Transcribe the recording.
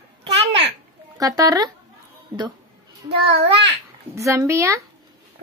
Ghana. Qatar. Doha. Zambia.